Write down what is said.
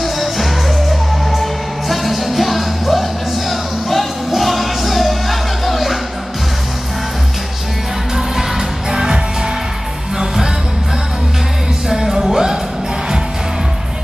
다 같이 1, 2, 1, 2, everybody. 너만 매일 새로워.